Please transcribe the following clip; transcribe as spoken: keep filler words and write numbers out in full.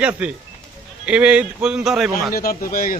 গেছে, এই পর্যন্ত আর আইবো না। তার তো পেয়ে গেছে।